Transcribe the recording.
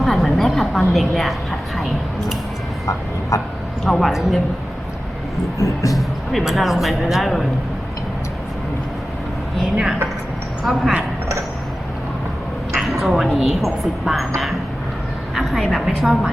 ผัดเหมือนแม่ผัดตอนเด็กเลยอะผัดไข่ ผัดผัด เอาหวานนิดนึงถ้าบีบมะนาวลงไปจะได้เลย นี่เนี่ยข้าวผัด หางโจนี้60 บาทนะ ถ้าใครแบบไม่ชอบหวาน